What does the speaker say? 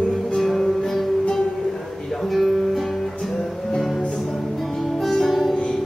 เธอนั้นมีอดีต เธอสงสัย